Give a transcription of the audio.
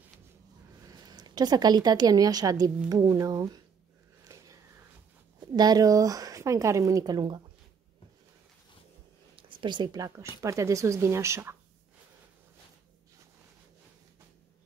Această calitate nu e așa de bună, dar fain că are mânică lungă. Sper să-i placă. Și partea de sus vine așa.